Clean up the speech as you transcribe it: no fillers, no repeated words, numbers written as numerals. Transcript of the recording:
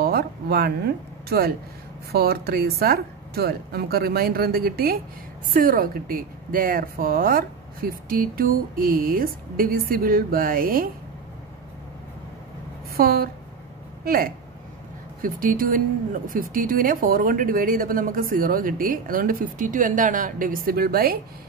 1 12. 4 threes are 12. നമുക്ക് reminder എന്ത് കിട്ടി? 0 കിട്ടി. Therefore 52 is divisible by 4 അല്ലേ? 52-നെ 4 കൊണ്ട് ഡിവൈഡ് ചെയ്തപ്പോൾ നമുക്ക് 0 കിട്ടി. അതുകൊണ്ട് 52 എന്താണ്? Divisible by